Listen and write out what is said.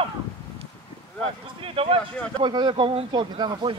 Быстрее, давай. Poi vedere come un toque, tá? Não pode.